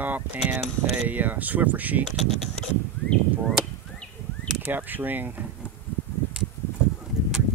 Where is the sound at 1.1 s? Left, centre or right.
Right.